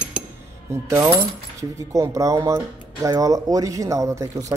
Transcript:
Então, tive que comprar uma gaiola original da Tectosages.